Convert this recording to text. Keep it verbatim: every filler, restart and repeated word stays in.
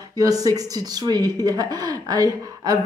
You're sixty-three. Yeah, I, I.